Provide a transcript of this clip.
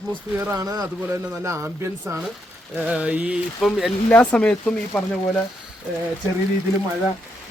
Atmosphere ആണ്, അതുപോലെ തന്നെ നല്ല ആംബിയൻസ് ആണ്. ഈ ഇപ്പം എല്ലാ സമയത്തും ഈ പറഞ്ഞ പോലെ ചെറിയ രീതിയിൽ മഴ.